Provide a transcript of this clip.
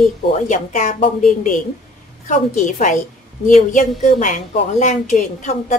Của giọng ca Bông Điên Điển. Không chỉ vậy, nhiều dân cư mạng còn lan truyền thông tin.